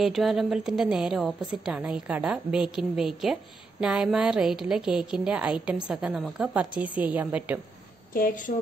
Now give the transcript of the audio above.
ഏറ്റുമാനൂരമ്പലത്തിന്റെ നേരെ ഓപ്പോസിറ്റാണ് ഈ കട, bake in bake. ന്യായമായ റേറ്റിൽ കേക്കിന്റെ ഐറ്റംസൊക്കെ നമുക്ക് പർച്ചേസ് ചെയ്യാൻ പറ്റും. കേക്ക്.